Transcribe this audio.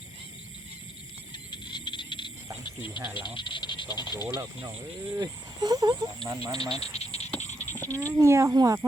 สามสี่ห้าหลังสองโตแล้วพี่น้องเอ้ย มัน เงียหวก